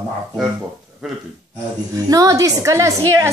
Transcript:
Airport, Philippines. No, this kalas here.